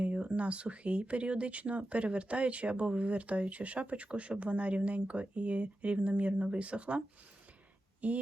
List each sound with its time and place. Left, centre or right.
0.0 s speech: right
8.0 s speech: right